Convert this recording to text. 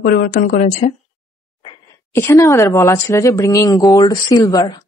পরিবর্তন করেছে। এখানে আমাদের বলা ছিল যে bringing gold, silver.